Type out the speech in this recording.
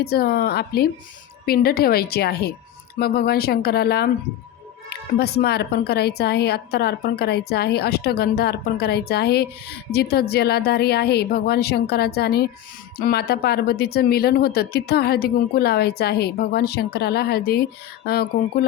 आपली पिंड ठेवायची आहे. मग भगवान शंकराला भस्म अर्पण करायचं आहे, अत्तर अर्पण करायचं आहे, अष्टगंध अर्पण करायचं आहे. जिथं जलाधारी आहे, भगवान शंकराचं आणि माता पार्वतीचं मिलन होतं, तिथं हळदी कुंकू लावायचं आहे. भगवान शंकराला हळदी कुंकू.